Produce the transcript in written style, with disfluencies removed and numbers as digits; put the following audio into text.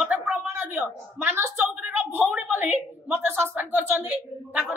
ମତେ ପ୍ରମାଣ ଦିଅ। ମାନସ ଚୌଧୁରୀର ଭଉଣୀ ବୋଲି ମତେ ସସ୍ପେଣ୍ଡ କରିଛନ୍ତି। ତାଙ୍କର।